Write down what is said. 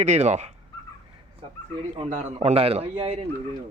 കിട്ടിയിരുന്നോ? Subsidy ഉണ്ടായിരുന്നു. ഉണ്ടായിരുന്നു. 5000 രൂപയോ.